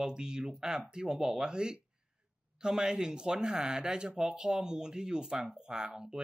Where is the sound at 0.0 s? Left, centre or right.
Centre.